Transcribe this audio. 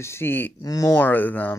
See more of them.